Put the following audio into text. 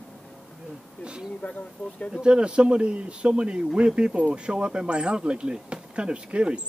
Is Mimi back on the full schedule? There are so many weird people show up at my house lately. It's kind of scary.